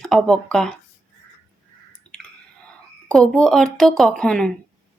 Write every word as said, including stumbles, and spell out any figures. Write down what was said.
অবজ্ঞা। কভু অর্থ কখনো।